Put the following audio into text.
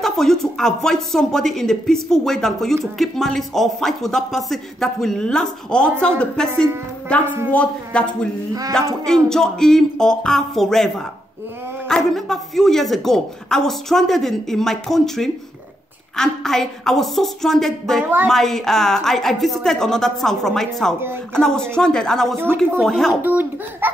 For you to avoid somebody in a peaceful way than for you to keep malice or fight with that person that will last, or tell the person that word that will injure him or her forever. I remember a few years ago, I was stranded in my country, and I was so stranded that I visited another town from my town, and I was stranded and I was looking for help.